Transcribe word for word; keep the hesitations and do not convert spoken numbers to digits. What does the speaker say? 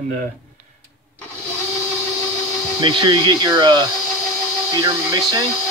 And uh, make sure you get your uh, beater mixing.